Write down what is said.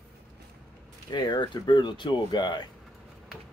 Hey, Eric, the Bearded Tool Guy.